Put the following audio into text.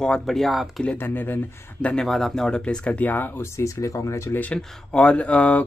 बहुत बढ़िया, आपके लिए धन्यवाद, आपने ऑर्डर प्लेस कर दिया उस चीज़ के लिए कॉन्ग्रेचुलेशन। और